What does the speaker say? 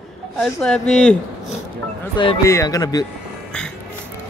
I'm so happy. I'm so happy. I'm gonna build.